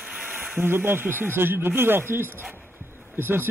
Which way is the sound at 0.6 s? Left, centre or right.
Right.